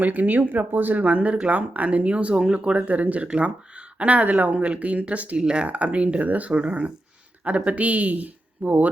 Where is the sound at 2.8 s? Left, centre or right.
Right.